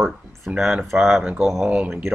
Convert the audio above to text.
From 9 to 5 and go home and get